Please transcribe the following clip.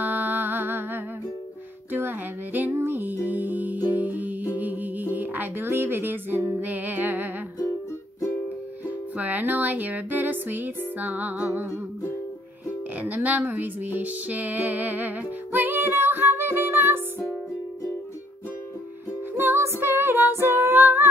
Do I have it in me? I believe it is in there. For I know I hear a bittersweet song in the memories we share. We don't have it in us. No spirit has arrived.